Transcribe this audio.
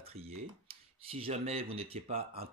Trier. Si jamais vous n'étiez pas